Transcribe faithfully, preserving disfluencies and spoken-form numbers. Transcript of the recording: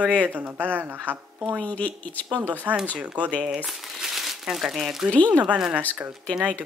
レードのバナナはっぽん入りいちポンドさんじゅうごです。なんかね、グリーンのバナナしか売ってない。